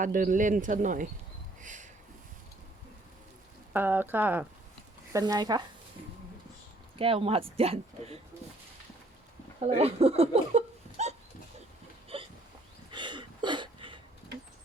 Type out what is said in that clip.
เดินเล่นสักหน่อย ค่ะ เป็นไงคะ แก้วมหัศจรรย์ ฮัลโหล